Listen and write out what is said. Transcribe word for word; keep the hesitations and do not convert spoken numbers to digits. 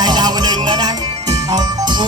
ดาวดึงส์แล้วนะ เอา